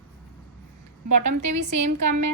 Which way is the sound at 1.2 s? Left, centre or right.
Right.